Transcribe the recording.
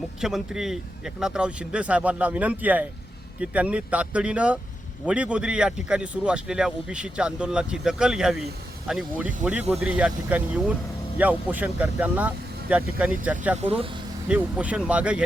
मुख्यमंत्री एकनाथराव शिंदे साहेबांना विनंती आहे की त्यांनी तातडीनं वडीगोद्री या ठिकाणी सुरू असलेल्या ओबीसीच्या आंदोलनाची दखल घ्यावी आणि वडीगोद्री या ठिकाणी येऊन या उपोषणकर्त्यांना त्या ठिकाणी चर्चा करून हे उपोषण मागे.